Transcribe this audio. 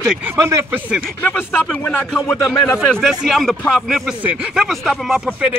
Magnificent. Never stopping when I come with a manifest destiny. I'm the propnificent. Never stopping my prophetic.